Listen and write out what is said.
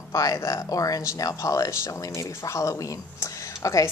buy the orange nail polish, only maybe for Halloween. Okay,